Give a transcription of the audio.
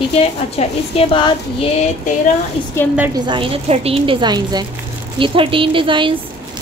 ठीक है। अच्छा, इसके बाद ये 13 इसके अंदर डिज़ाइन है, 13 डिज़ाइंस हैं। ये 13 डिज़ाइंस।